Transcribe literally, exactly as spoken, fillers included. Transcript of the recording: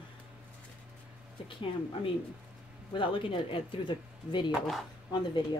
the cam, I mean, without looking at it through the video, on the video.